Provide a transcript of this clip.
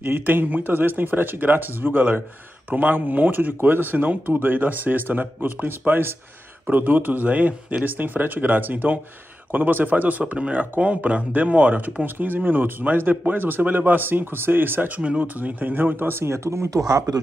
E muitas vezes tem frete grátis, viu, galera? Para um monte de coisa, se não tudo aí da cesta, né? Os principais produtos aí, eles têm frete grátis. Então, quando você faz a sua primeira compra, demora, tipo uns 15 minutos. Mas depois você vai levar 5, 6, 7 minutos, entendeu? Então, assim, é tudo muito rápido.